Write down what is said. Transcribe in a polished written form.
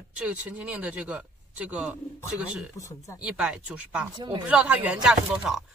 这个《陈情令》的这个是不存在。 198，我不知道它原价是多少。